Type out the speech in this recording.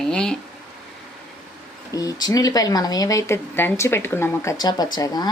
ఈ చిన్నుల్లిపాయలు మనం ఏవైతే దంచి పెట్టుకున్నామో కచ్చా పచ్చాగా,